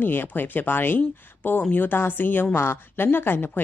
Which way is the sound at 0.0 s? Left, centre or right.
Left.